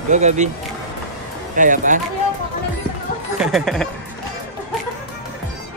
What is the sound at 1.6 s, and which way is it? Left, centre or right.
Speech, right.